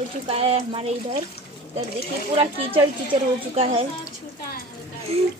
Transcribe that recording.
हो चुका है हमारे इधर। इधर देखिए पूरा कीचड़ कीचड़ हो चुका है।